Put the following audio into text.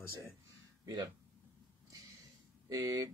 Mira.